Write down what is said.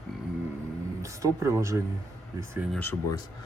100 приложений, если я не ошибаюсь.